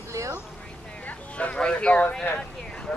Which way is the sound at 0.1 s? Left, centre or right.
Right.